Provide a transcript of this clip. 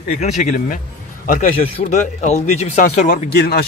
Ekranı çekelim mi? Arkadaşlar şurada algılayıcı bir sensör var. Bir gelin.